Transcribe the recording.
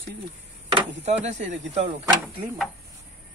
Sí, le quitaron ese y le quitaron lo que es el clima.